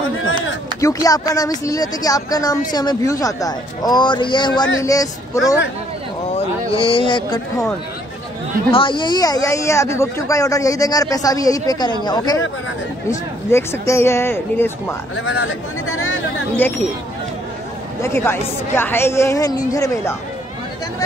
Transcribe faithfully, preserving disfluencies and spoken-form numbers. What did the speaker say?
क्योंकि आपका नाम इसलिए लेते कि आपका नाम से हमें व्यूज आता है। और ये हुआ नीलेश प्रो, और ये है कठौन। हाँ यही है, यही है। अभी गुपचुप का ऑर्डर यही देंगे और पैसा भी यही पे करेंगे। ओके, इस देख सकते हैं ये है नीलेश कुमार। देखिए देखिए गाइस क्या है, ये है नीझर मेला।